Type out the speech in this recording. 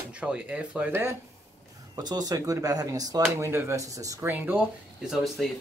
Control your airflow there. What's also good about having a sliding window versus a screen door is obviously if